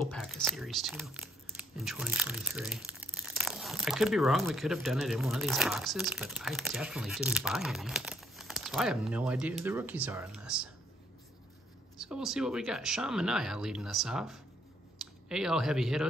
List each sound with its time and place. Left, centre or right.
0.1 s speech: centre
12.0 s speech: centre